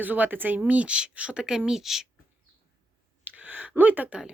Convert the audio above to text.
Цей міч. Що таке міч? Ну і так далі.